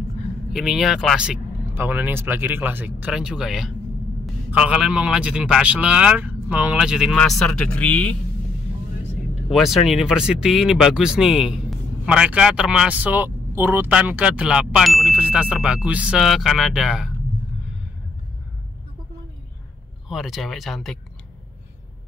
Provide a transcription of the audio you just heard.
Ininya klasik, bangunan yang sebelah kiri klasik. Keren juga ya. Kalau kalian mau ngelanjutin bachelor, mau ngelanjutin master degree, Western University ini bagus nih. Mereka termasuk urutan ke-8 universitas terbagus se-Kanada. Aku kemana ini? Oh, ada cewek cantik.